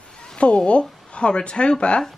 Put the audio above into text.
For Horrortober,